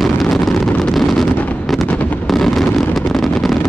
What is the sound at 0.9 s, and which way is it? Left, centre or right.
Wind noise, centre.